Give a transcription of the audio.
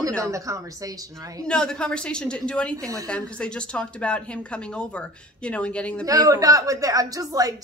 Have been the conversation, right? No, the conversation didn't do anything with them because they just talked about him coming over, you know, and getting the paperwork. No, not with that. I'm just like.